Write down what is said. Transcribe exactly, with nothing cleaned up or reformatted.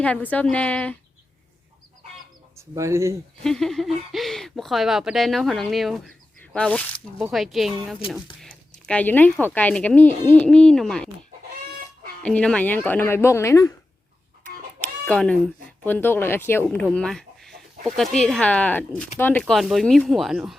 ท่านผู้ชมแน่ สบายดี บ่ค่อยเว้าปานใดเนาะของน้องนิว ว่าบ่บ่ค่อยเก่งเนาะพี่น้อง ไก่อยู่ในขอไก่นี่ก็มีมีมีหน่อไม้ อันนี้หน่อไม้หยังเกาะหน่อไม้บงเลยเนาะ ก่อนหนึ่งฝนตกแล้วก็เคี้ยวอุ่มถมมา ปกติถ้าตอนแต่ก่อนบ่มีหัวเนาะ